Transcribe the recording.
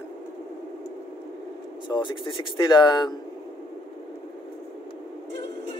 So, 60-60 lang.